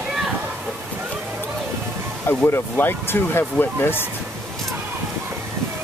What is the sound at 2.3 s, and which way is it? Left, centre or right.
Speech, left.